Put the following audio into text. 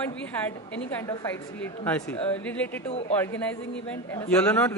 We had any kind of fights related to organizing event. And You are not.